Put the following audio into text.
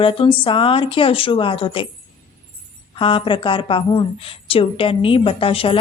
डोळ्यातून सारखे अश्रू वाहत होते. हा प्रकार पाहून चिवट्यांनी बताशाला.